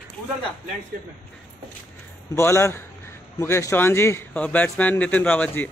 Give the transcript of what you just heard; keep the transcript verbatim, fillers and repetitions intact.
उधर जा लैंडस्केप में। बॉलर मुकेश चौहान जी और बैट्समैन नितिन रावत जी।